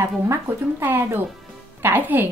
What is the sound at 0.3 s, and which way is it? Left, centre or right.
A woman's voice, right.